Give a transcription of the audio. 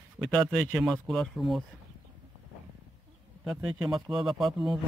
Uitați aici ce masculaj frumos. Uitați aici ce masculaj la 4 luni.